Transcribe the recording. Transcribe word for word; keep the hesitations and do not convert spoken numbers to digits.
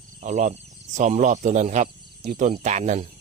เอารอบซ่อมรอบตัวนั้นครับ อยู่ต้นตาลนั่น